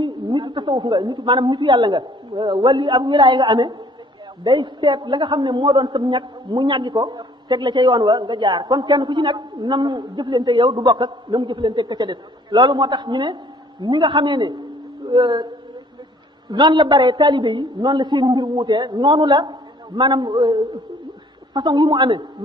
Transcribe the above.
Nitu tasawuf nga, nitu maanaam nitu Yàlla nga, wali ab wilaaya nga amee, day seet la nga xam ne moo doon sab ñag, mu ñaggi ko, teg la ca yoon wa nga jaar. Kon kenn ku ci nekk nam jëflante yow du bokk ak na mu jëflante ka ca des. Loolu moo tax ñu ne ni nga xamee ne noonu la bare taalibe yi, noonu la seen mbir wuutee, noonu la maanaam façon yi mu amee.